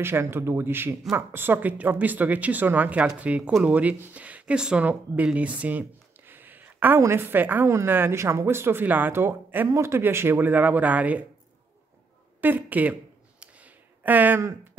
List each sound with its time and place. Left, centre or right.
0.0 s speech: right
12.4 s speech: right
13.4 s a sound: centre